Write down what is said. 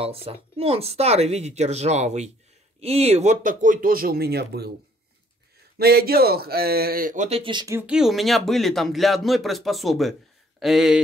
Ну, он старый, видите, ржавый. И вот такой тоже у меня был. Но я делал, вот эти шкивки у меня были там для одной приспособы.